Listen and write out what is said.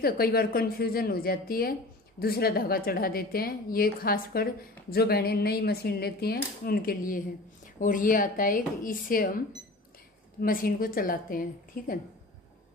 तो कई बार कंफ्यूजन हो जाती है, दूसरा धागा चढ़ा देते हैं। ये खासकर जो बहनें नई मशीन लेती हैं उनके लिए है। और ये आता है एक, इससे हम मशीन को चलाते हैं, ठीक है।